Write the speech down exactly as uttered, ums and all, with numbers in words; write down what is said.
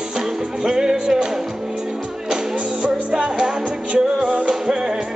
To the pleasure. First I had to cure the pain.